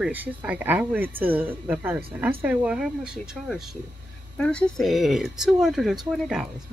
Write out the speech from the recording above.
She's like, I went to the person. I said, well, how much she charged you? And she said, $220.